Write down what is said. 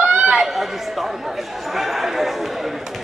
I just thought about it.